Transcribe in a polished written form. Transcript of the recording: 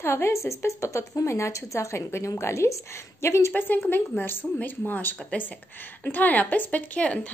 Հավես, այսպես պտտվում են, աջ ու ձախ են գնում գալիս, եւ ինչպես ենք մենք մերսում մեր մաշկը, տեսեք։ Ընդհանրապես պետք է։